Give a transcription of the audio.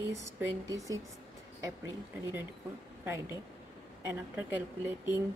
Is 26th April 2024, Friday, and after calculating